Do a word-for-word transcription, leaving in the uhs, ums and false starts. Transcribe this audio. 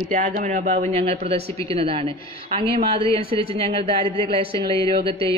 ത്യാഗമനോഭാവവും ഞങ്ങൾ പ്രദർശിപ്പിക്കുന്നതാണ്. അങ്ങേ മാതൃകയനുസരിച്ച് ഞങ്ങൾ ദാരിദ്ര്യ ക്ലേശങ്ങളെയും രോഗത്തെയും.